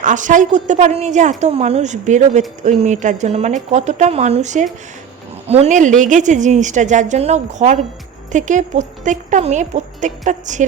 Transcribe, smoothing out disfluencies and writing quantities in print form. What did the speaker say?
আশাই করতে পারিনি যে এত মানুষ বেরোবে ওই মেয়েটার জন্য। মানে কতটা মানুষের মনে লেগেছে জিনিসটা, যার জন্য ঘর থেকে প্রত্যেকটা মেয়ে, প্রত্যেকটা ছেলে।